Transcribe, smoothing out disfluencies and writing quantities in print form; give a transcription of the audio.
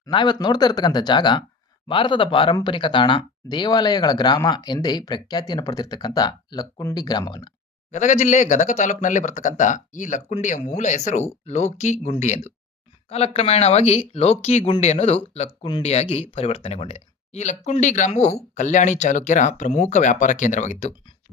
ನಾವಿವತ್ತು ನೋಡ್ತಾ ಇರ್ತಕ್ಕಂಥ ಜಾಗ ಭಾರತದ ಪಾರಂಪರಿಕ ತಾಣ, ದೇವಾಲಯಗಳ ಗ್ರಾಮ ಎಂದೇ ಪ್ರಖ್ಯಾತಿಯನ್ನು ಪಡೆದಿರ್ತಕ್ಕಂಥ ಲಕ್ಕುಂಡಿ ಗ್ರಾಮವನ್ನು. ಗದಗ ಜಿಲ್ಲೆ ಗದಗ ತಾಲೂಕಿನಲ್ಲಿ ಬರ್ತಕ್ಕಂಥ ಈ ಲಕ್ಕುಂಡಿಯ ಮೂಲ ಹೆಸರು ಲೋಕಿಗುಂಡಿ ಎಂದು. ಕಾಲಕ್ರಮೇಣವಾಗಿ ಲೋಕಿಗುಂಡಿ ಅನ್ನೋದು ಲಕ್ಕುಂಡಿಯಾಗಿ ಪರಿವರ್ತನೆಗೊಂಡಿದೆ. ಈ ಲಕ್ಕುಂಡಿ ಗ್ರಾಮವು ಕಲ್ಯಾಣಿ ಚಾಲುಕ್ಯರ ಪ್ರಮುಖ ವ್ಯಾಪಾರ ಕೇಂದ್ರವಾಗಿತ್ತು.